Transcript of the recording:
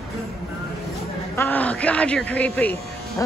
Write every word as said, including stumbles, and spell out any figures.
Oh, God, you're creepy.